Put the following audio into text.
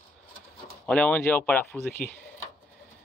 Olha onde é o parafuso aqui.